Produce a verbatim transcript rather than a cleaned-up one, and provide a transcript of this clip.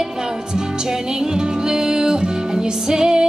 Now it's turning blue, and you say.